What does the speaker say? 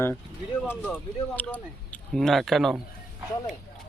Video বন্ধ, video বন্ধ নে। না কেন? চলে।